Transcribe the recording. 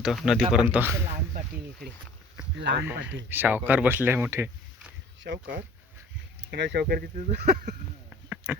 नदीपर्यंत. लहान पाटील इकडे, लहान पाटील. शावकार बसले आहे मोठे. शावकार नाही, शावकार किती?